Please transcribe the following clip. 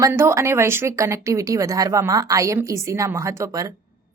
સંબંધો અને વૈશ્વિક કનેક્ટિવિટી વધારવામાં આઈએમઈસીના મહત્વ પર.